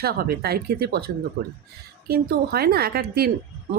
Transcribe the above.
হবে তাই খেতে পছন্দ করি। কিন্তু হয় না এক এক দিন।